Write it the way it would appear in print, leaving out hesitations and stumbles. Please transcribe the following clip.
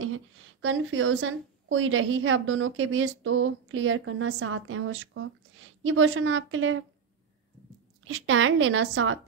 हैं। कन्फ्यूज़न कोई रही है आप दोनों के बीच तो क्लियर करना चाहते हैं उसको। ये पर्सन आपके लिए स्टैंड लेना चाहते।